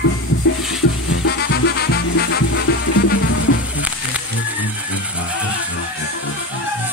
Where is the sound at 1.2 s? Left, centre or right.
Left.